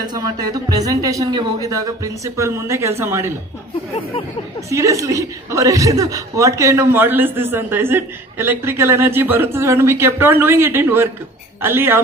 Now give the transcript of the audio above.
ಕೆಲಸ ಮಾಡ್ತಾ ಇದ್ದು. ಪ್ರೆಸೆಂಟೇಷನ್ಗೆ ಹೋಗಿದಾಗ ಪ್ರಿನ್ಸಿಪಲ್ ಮುಂದೆ ಕೆಲಸ ಮಾಡಿಲ್ಲ. ಸೀರಿಯಸ್ಲಿ, ಅವ್ರು ಹೇಳಿದ್ದು, "What kind of model is this?" ಅಂತ. Is it electrical energy ಬರುತ್ತೆ? We kept on doing it, didn't work ಅಲ್ಲಿ.